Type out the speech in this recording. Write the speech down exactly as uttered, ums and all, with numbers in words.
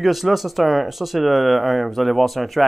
Là, ça c'est un, ça c'est le, un- vous allez voir, c'est un track.